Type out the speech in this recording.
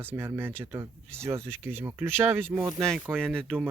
Розмір менше, то зв'язочки візьму. Ключа візьму одненького, я не думаю.